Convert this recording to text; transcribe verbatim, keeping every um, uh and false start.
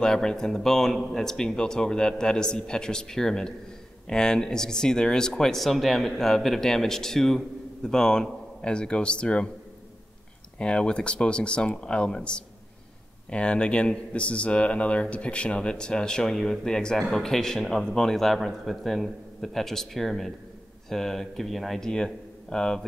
Labyrinth, and the bone that's being built over that, that is the petrous pyramid. And as you can see, there is quite some damage, uh, bit of damage to the bone as it goes through, uh, with exposing some elements. And again, this is uh, another depiction of it, uh, showing you the exact location of the bony labyrinth within the petrous pyramid to give you an idea of the